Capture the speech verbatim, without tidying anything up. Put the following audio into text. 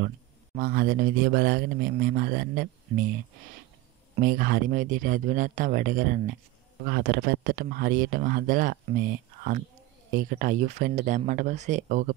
ඕනේ. මං හදන විදිහ බලාගෙන මේ මෙහෙම හදන්න. මේ මේක හරිම විදිහට හැදුවේ නැත්තම් වැඩ කරන්නේ නැහැ. ඔක හතර පැත්තටම හරියටම හදලා මේ ඒකට අයි ඔෆ් වෙන්න දැම්මට පස්සේ ඕක.